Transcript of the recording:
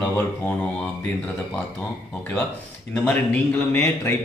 Level போகணும் அப்படின்றத பார்த்தோம். ஓகேவா? இந்த மாதிரி நீங்களுமே ட்ரை.